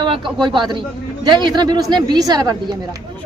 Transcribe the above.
कोई बात नहीं। जब इतना बिल उसने 20,000 भर दिया मेरा।